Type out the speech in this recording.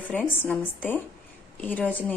Friends, నమస్తే. ఈరోజు నేను